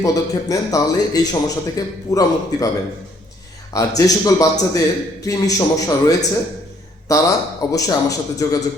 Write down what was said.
পদক্ষেপ নেন তাহলে এই সমস্যা থেকে পুরো মুক্তি পাবেন। আর যে সকল বাচ্চাদের কৃমির সমস্যা রয়েছে তারা অবশ্যই আমার সাথে যোগাযোগ।